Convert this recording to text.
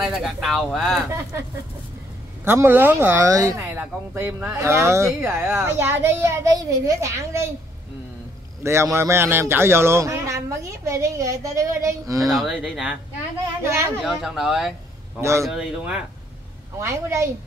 Đây là gật đầu hả? Thấm nó lớn rồi. Cái này là con tim đó, chí rồi á. Bây giờ đi thì thử thạng đi. Ừ. Đi ông ơi, mấy anh em chở vô luôn. Nằm mà ghép về đi rồi ta đưa đi. Ừ. Đầu đi đi nè. Đi vô xong rồi. Còn ngoài đưa đi luôn á. Ngoài có đi.